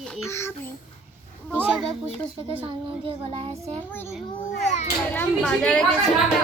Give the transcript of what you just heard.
কৃষকের ফুসফুস থেকে সামনে দিয়ে গলায় আসে। এলাম বাজারে গেছিলাম।